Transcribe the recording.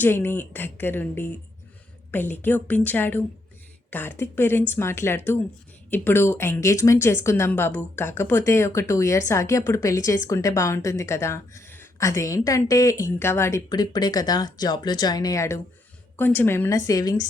విజయ్ని దగ్గరుండి పెళ్ళికి ఒప్పించాడు. కార్తిక్ పేరెంట్స్ మాట్లాడుతూ, ఇప్పుడు ఎంగేజ్మెంట్ చేసుకుందాం బాబు, కాకపోతే ఒక 2 ఇయర్స్ ఆగి అప్పుడు పెళ్లి చేసుకుంటే బాగుంటుంది కదా. అదేంటంటే ఇంకా వాడు ఇప్పుడిప్పుడే కదా జాబ్లో జాయిన్ అయ్యాడు, కొంచెం ఏమైనా సేవింగ్స్.